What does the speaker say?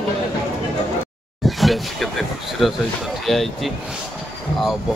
ଦିବ୍ୟାଂଶୀ କେତେ ଖୁସିର ସହିତ ଠିଆ ହେଇଛି ଆଉ।